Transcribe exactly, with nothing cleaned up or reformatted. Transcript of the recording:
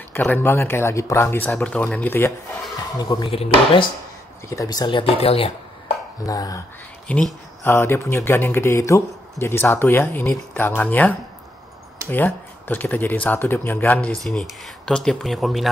Keren banget kayak lagi perang di Cybertronian gitu ya. Nah, ini gue mikirin dulu guys. Jadi kita bisa lihat detailnya. Nah, ini uh, dia punya gun yang gede itu jadi satu ya. Ini tangannya ya. Terus kita jadiin satu, dia punya gun di sini. Terus dia punya kombinasi.